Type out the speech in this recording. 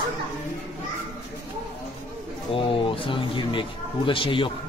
Oo, sakın girmeyek. Burada şey yok.